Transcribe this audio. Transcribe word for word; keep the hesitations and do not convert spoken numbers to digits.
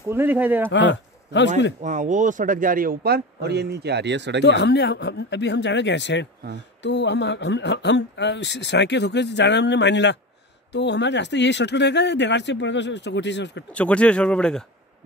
School नहीं दिखाई दे रहा? हाँ हाँ स्कूल है। वहाँ वो सड़क जा रही है ऊपर और ये नीचे आ रही है सड़क। तो हमने हम, अभी हम जाना गैरसैंण, हाँ। तो हम हम हम साकेत होकर जाना हमने मानिला, तो हमारा रास्ता ये शॉर्टकट रहेगा या देगाड़ से पड़ेगा, चौकोटी से शॉर्टकट? चौकोटी से शॉर्टकट पड़ेगा।